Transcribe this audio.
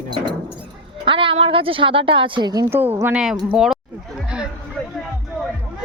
আরে আমার কাছে সাদাটা আছে, কিন্তু মানে বড়।